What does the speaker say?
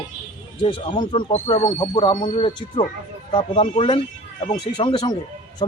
যে আমন্ত্রণপত্র এবং ভব্য রাম মন্দিরের চিত্র তা প্রদান করলেন এবং সেই সঙ্গে সঙ্গে।